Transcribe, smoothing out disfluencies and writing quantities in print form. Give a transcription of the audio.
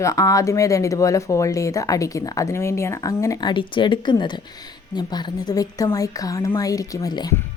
ആദ്യമേ തന്നെ ഇതുപോലെ ഫോൾഡ് ചെയ്ത് അടിക്കുന്നത്. അതിനു വേണ്ടിയാണ് അങ്ങനെ അടിച്ചെടുക്കുന്നത്. ഞാൻ പറഞ്ഞത് വ്യക്തമായി കാണുമായിരിക്കുമല്ലേ?